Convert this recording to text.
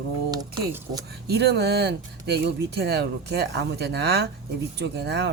이렇게 있고 이름은 네, 요 밑에나 이렇게 아무데나 네, 위쪽에나.